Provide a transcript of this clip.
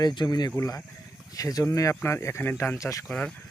জমিন এগুলা, সেজন্যই আপনার এখানে ধান চাষ করার।